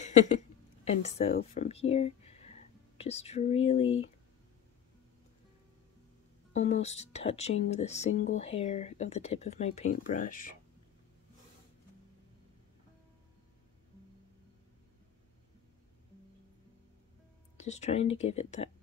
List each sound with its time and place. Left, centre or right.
0.0 s a woman's voice: left
6.5 s speech: centre
17.6 s speech: centre